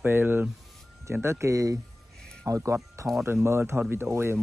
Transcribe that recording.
ពេលចឹងទៅគេឲ្យគាត់ថតឲ្យមើលថតវីដេអូឲ្យ។